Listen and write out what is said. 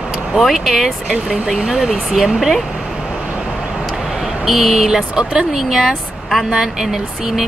Hoy es el 31 de diciembre y las otras niñas andan en el cine.